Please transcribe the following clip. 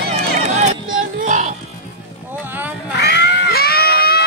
Oh, ama.